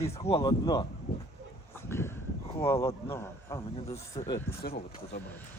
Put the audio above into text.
Холодно. Холодно. А, мені до сироватку забрати.